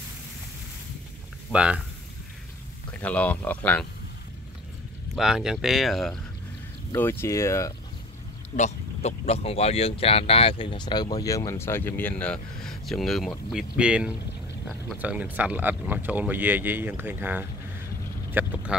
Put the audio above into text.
បាទឃើញថាល្អល្អខ្លាំង។ បាទអញ្ចឹងទេដូចជាដោះទុកដោះកង្វល់យើងច្រើនដែរឃើញថាស្រូវរបស់យើងមិនសូវជាមានជំងឺមកបៀតបៀនមិនសូវមានសត្វល្អិតមកចូលមកយាយីយើងឃើញថាចាត់ទុកថា។